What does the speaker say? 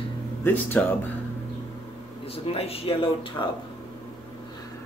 This tub is a nice yellow tub.